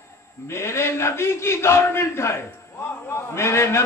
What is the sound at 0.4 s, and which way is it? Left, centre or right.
A man's voice, left.